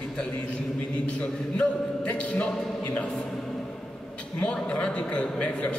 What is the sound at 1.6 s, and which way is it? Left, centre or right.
A man's voice, left.